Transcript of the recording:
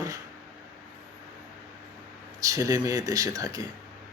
ছেলে মেয়ে দেশে থাকে।